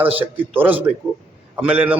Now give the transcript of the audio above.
ಶಕ್ತಿ ತೋರಿಸ್ಬೇಕು. ಆಮೇಲೆ ನಮ್ಮ.